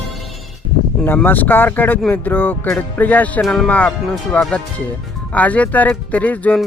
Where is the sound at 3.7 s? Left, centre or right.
Left.